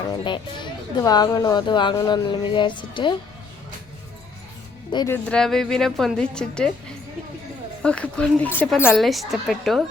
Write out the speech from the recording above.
വാങ്ങണ്ടേ, ഇത് വാങ്ങണോ അത് വാങ്ങണോ എന്നെല്ലാം വിചാരിച്ചിട്ട് ഇത് രുദ്ര ബേബിനെ പൊന്തിച്ചിട്ട് ഒക്കെ പൊന്തിച്ചപ്പോൾ നല്ല ഇഷ്ടപ്പെട്ടു.